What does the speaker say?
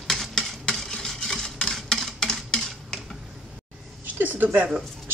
Ще се добавя.